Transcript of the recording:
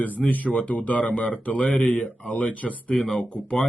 Знищувати ударами артилерії, але частина окупантів.